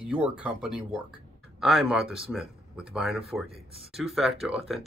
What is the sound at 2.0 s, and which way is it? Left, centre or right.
Speech, right.